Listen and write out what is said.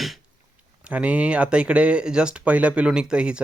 आणि आता इकडे जस्ट पहिलं पिलू निघतं हिचं.